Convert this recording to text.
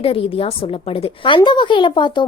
ரீதியா சொல்லப்படுது. அந்த வகையில பார்த்தோம்.